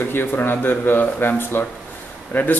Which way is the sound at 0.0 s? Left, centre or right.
Left.